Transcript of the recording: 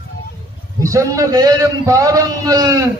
വിശന്നു കേഴും പാവങ്ങൾ.